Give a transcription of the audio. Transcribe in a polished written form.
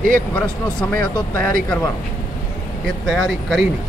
એક વર્ષનો સમય હતો તૈયારી કરવાનો, એ તૈયારી કરી નહીં.